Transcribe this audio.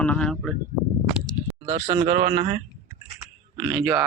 હે, આપણે દર્શન કરવાના હે. અને જો.